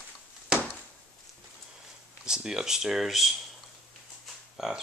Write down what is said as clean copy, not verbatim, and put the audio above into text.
This is the upstairs bathroom.